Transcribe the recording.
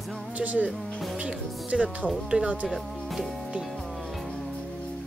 就是屁股这个头对到这个顶底。